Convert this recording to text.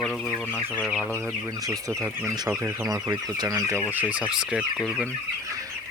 বড় করবো না। সবাই ভালো থাকবেন, সুস্থ থাকবেন। শখের খামার ফরিদপুর চ্যানেলটি অবশ্যই সাবস্ক্রাইব করবেন।